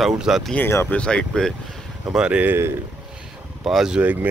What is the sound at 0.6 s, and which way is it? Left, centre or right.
Speech, left.